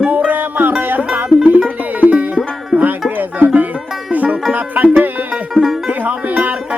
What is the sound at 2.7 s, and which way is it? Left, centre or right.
Music, left.